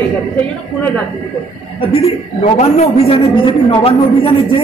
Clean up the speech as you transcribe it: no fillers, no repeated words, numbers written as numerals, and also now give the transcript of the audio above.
গেছে, সেই জন্য খুনের রাজনীতি করছে। দিদি, নবান্ন অভিযানে, বিজেপির নবান্ন অভিযানে যে